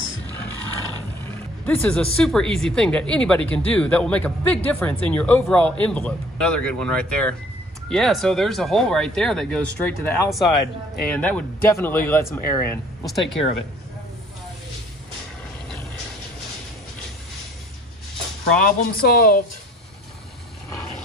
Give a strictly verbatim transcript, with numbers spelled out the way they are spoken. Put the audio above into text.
This is a super easy thing that anybody can do that will make a big difference in your overall envelope. Another good one right there. Yeah, so there's a hole right there that goes straight to the outside, and that would definitely let some air in. Let's take care of it. Problem solved.